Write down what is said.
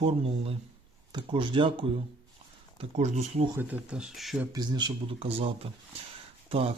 Оформлений. Також дякую. Також дослухайте те, що я пізніше буду казати. Так.